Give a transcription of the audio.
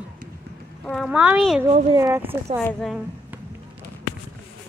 Now mommy is over there exercising.